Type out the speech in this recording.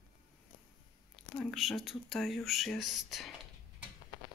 Także tutaj już jest.